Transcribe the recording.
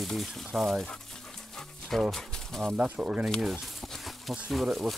Decent size. So that's what we're going to use. We'll see what it looks